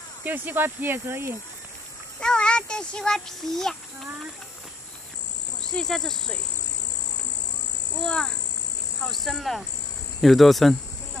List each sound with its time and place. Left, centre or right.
0.2 s speech: right
2.1 s a child's voice: centre
5.8 s speech: centre
7.9 s speech: centre